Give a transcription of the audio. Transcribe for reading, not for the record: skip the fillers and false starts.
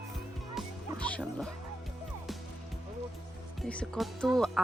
মাশাআল্লাহ, দেখছো কত।